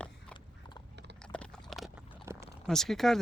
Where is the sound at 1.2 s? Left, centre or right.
Centre.